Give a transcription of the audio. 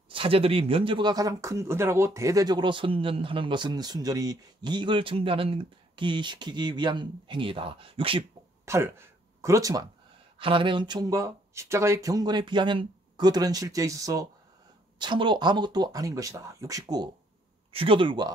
사제들이 면죄부가 가장 큰 은혜라고 대대적으로 선전하는 것은 순전히 이익을 증대하는 시키기 위한 행위이다. 68. 그렇지만 하나님의 은총과 십자가의 경건에 비하면 그것들은 실제에 있어서 참으로 아무것도 아닌 것이다. 69. 주교들과